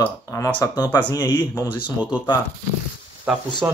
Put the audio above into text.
A nossa tampazinha aí, vamos ver se o motor tá funcionando.